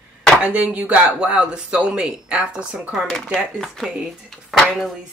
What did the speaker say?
And then you got, wow, the soulmate after some karmic debt is paid, finally.